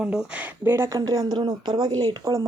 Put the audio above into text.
ಬೇಡ ಕಣ್ರಿ ಅಂದ್ರೂ ಪರವಾಗಿಲ್ಲ ಇಟ್ಕೊಳ್ಳಮ್ಮ.